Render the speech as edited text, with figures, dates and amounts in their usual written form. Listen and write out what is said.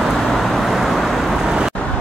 (no speech)